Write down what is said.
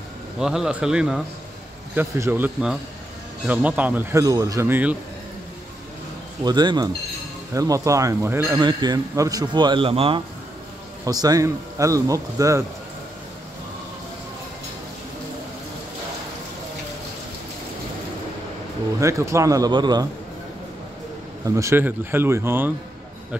وهلا خلينا نكفي جولتنا بهالمطعم الحلو والجميل. ودايما هالمطاعم وهالاماكن ما بتشوفوها الا مع حسين المقداد. وهيك طلعنا لبرا، المشاهد الحلوة هون.